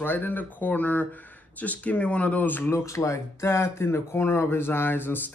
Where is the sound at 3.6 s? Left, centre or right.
Left.